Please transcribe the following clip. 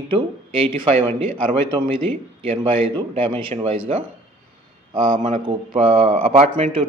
Into 85 అండి, 69 85 dimension వైజ్గా. మనకు అపార్ట్మెంట్.